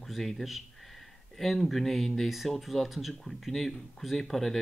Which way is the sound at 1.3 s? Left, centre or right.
Centre.